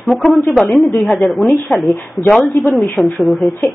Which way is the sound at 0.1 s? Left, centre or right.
Centre.